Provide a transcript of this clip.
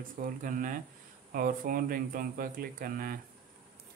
Scroll करना है और फ़ोन रिंगटोन पर क्लिक करना है।